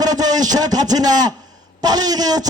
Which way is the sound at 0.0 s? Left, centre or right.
Centre.